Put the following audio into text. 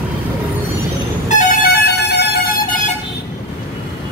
(no speech)